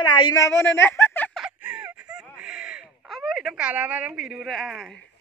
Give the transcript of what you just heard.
Laima boné né. Abo idém kala madam kidu dé ai.